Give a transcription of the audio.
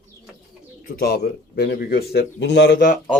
Tut abi. Beni bir göster. Bunları da al.